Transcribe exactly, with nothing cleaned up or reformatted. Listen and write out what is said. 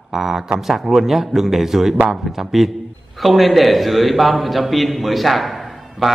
à, cắm sạc luôn nhé, đừng để dưới ba mươi phần trăm pin. Không nên để dưới ba mươi phần trăm pin mới sạc. Và